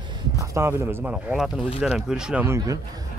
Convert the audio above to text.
Avtomobilimizni mana holatini o'zinglar ham ko'rishinglar mumkin.